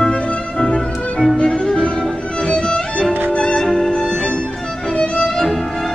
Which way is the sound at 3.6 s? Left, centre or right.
Centre.